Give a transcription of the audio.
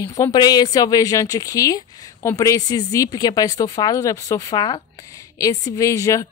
Comprei esse alvejante aqui. Comprei esse zip que é pra estofado, né, pro sofá. Esse Veja.